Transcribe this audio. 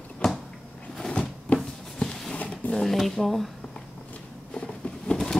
The label.